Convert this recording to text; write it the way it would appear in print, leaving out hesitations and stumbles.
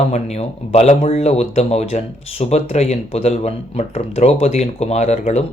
யுதாமன்யு, பலமுள்ள உத்தமௌஜன், சுபத்ரையின் புதல்வன் மற்றும் திரௌபதியின் குமாரர்களும்